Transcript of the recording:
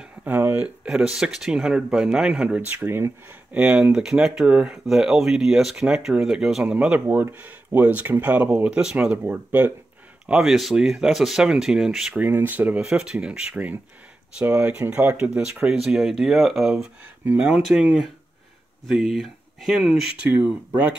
Had a 1600 by 900 screen, and the connector, the LVDS connector that goes on the motherboard, was compatible with this motherboard. But obviously, that's a 17-inch screen instead of a 15-inch screen. So I concocted this crazy idea of mounting the hinge to